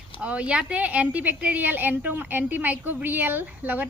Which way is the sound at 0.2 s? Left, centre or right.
Centre.